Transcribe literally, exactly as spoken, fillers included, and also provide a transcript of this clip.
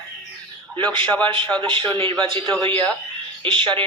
লোকসভার সদস্য নির্বাচিত হইয়া ঈশ্বরের।